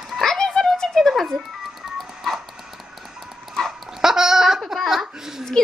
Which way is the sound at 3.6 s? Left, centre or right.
Centre.